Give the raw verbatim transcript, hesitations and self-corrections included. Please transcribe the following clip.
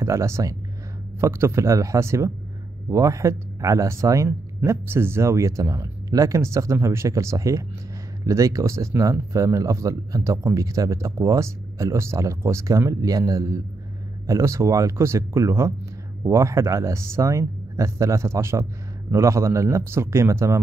على sine، فاكتب في الآلة الحاسبة واحد على sine نفس الزاوية تماما، لكن استخدمها بشكل صحيح. لديك أس اثنان، فمن الأفضل أن تقوم بكتابة أقواس الأس على القوس كامل، لأن الأس هو على ال cosec كلها. واحد على sine الثلاثة عشر، نلاحظ أن نفس القيمة تماما.